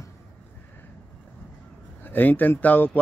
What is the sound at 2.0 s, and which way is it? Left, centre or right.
Speech, left.